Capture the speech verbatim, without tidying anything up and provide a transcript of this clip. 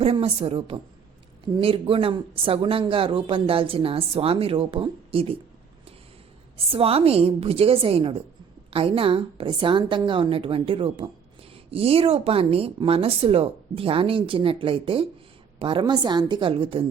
బ్రహ్మస్వరూపం. నిర్గుణం సగుణంగా రూపం దాల్చిన స్వామి రూపం ఇది. స్వామి భుజగశయనుడు అయినా ప్రశాంతంగా ఉన్నటువంటి రూపం. ఈ రూపాన్ని మనస్సులో ధ్యానించినట్లయితే పరమశాంతి కలుగుతుంది.